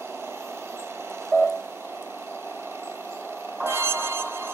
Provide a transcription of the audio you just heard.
(no speech)